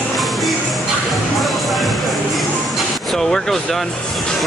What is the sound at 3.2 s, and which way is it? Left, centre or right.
Speech, centre.